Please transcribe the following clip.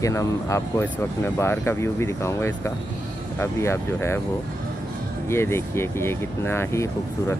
लेकिन हम आपको इस वक्त मैं बाहर का व्यू भी दिखाऊंगा इसका। अभी आप जो है वो ये देखिए कि ये कितना ही खूबसूरत।